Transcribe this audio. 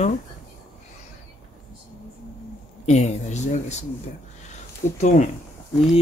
예, 다시 시작하겠습니다. 보통 이